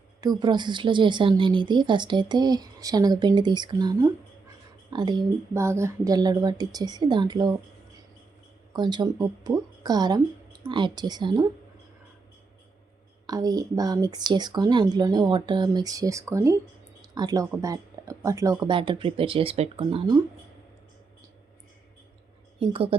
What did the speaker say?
Two ప్రాసెస్లో చేశాను నేను ఇది. ఫస్ట్ అయితే శనగపిండి తీసుకున్నాను. అది బాగా జల్లెడ పట్టించేసి దాంట్లో కొంచెం ఉప్పు, కారం యాడ్ చేశాను. అవి బాగా మిక్స్ చేసుకొని అందులోనే వాటర్ మిక్స్ చేసుకొని అట్లా ఒక బ్యాటర్ ప్రిపేర్ చేసి పెట్టుకున్నాను. ఇంకొక.